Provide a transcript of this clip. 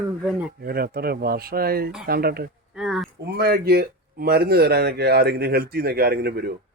പിന്നെ ഇവരെത്ര വർഷമായി കണ്ടിട്ട്. ഉമ്മയ്ക്ക് മരുന്ന് തരാനൊക്കെ ആരെങ്കിലും ഹെൽത്തിൽ നിന്നൊക്കെ ആരെങ്കിലും വരുമോ?